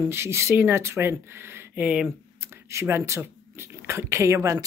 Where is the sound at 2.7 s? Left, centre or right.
Right.